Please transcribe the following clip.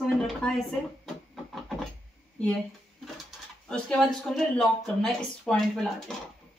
मैंने रखा है इसे ये, और उसके बाद इसको हमने लॉक करना है इस पॉइंट पे लाके।